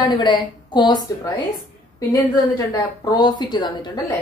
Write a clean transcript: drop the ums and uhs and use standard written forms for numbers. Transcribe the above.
ഇവിടെ cost price. പിന്നെ എന്ത് തന്നിട്ടുണ്ട്? പ്രോഫിറ്റ് തന്നിട്ടുണ്ട് അല്ലേ?